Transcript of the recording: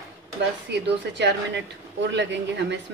बस ये 2 से 4 मिनट और लगेंगे हमें इसमें।